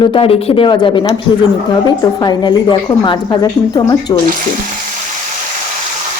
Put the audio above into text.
তো আর রেখে দেওয়া যাবে না, ভেজে নিতে হবে। তো ফাইনালি দেখো মাছ ভাজা কিন্তু আমার চলছে।